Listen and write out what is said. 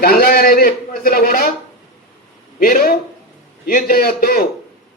గంజాయి అనేది ఎట్టి పరిస్థితుల్లో కూడా మీరు యూజ్ చేయొద్దు.